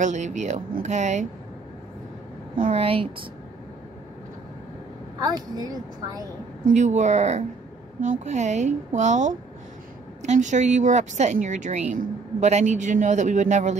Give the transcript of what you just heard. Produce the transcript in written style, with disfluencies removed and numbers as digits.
Leave you, okay? All right. I was literally crying. You were. Okay. Well, I'm sure you were upset in your dream, but I need you to know that we would never leave.